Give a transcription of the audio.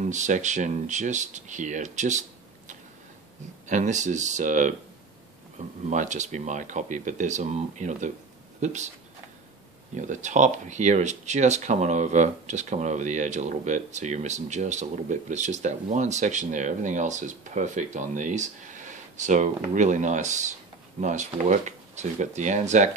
Section just here, just, and this is might just be my copy, but there's a, you know, the, oops, you know, the top here is just coming over the edge a little bit, so you're missing just a little bit, but it's just that one section there. Everything else is perfect on these. So really nice, nice work. So you've got the Anzac.